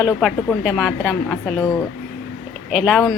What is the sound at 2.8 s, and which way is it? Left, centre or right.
Speech, centre.